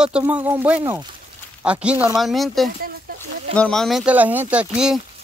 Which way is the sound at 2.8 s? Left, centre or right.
Right.